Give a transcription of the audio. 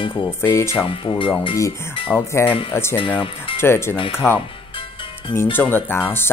苦，非常不容易。OK，而且呢，这也只能靠民众的打赏。